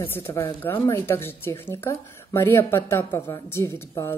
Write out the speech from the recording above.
Цветовая гамма и также техника. Мария Потапова 9 баллов.